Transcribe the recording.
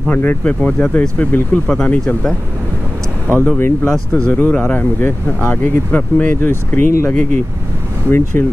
100 पे पहुंच जाते हो, इस पर बिल्कुल पता नहीं चलता है। Although wind blast तो ज़रूर आ रहा है मुझे। आगे की तरफ में जो स्क्रीन लगेगी विंडशील्ड।